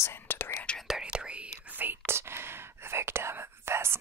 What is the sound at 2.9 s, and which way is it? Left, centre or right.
Whispering, right.